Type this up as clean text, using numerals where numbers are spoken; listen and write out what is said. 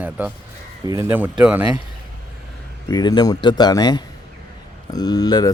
കേട്ടോ. വീടിന്റെ മുറ്റമാണേ, വീടിന്റെ മുറ്റത്താണേ. നല്ല.